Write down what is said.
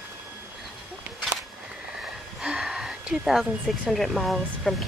2,600 miles from